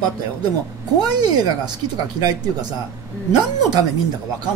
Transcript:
ぱいあったよ。でも怖い映画が好きとか嫌いっていうかさ、何のため見んだか分かん